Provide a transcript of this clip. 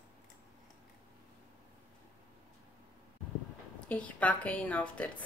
Ich packe ihn auf der